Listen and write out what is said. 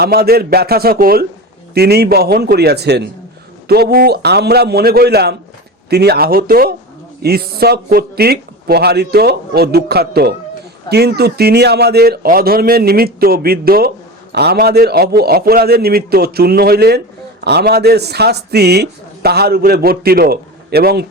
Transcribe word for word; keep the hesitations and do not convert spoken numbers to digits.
আমাদের ব্যথা সকল তিনিই বহন করিয়াছেন। তবু আমরা মনে করিলাম তিনি আহত, ঈশ্বর কর্তৃক প্রহারিত ও দুঃখার্ত। কিন্তু তিনি আমাদের অধর্মের নিমিত্ত বিদ্ধ, আমাদের অপ- অপরাধের নিমিত্ত চূর্ণ হইলেন। আমাদের শাস্তি তাহার উপরে বর্তিল এবং।